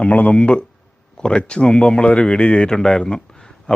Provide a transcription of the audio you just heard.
നമ്മൾ കുറച്ച് മുമ്പ് നമ്മളൊരു വീഡിയോ ചെയ്തിട്ടുണ്ടായിരുന്നു.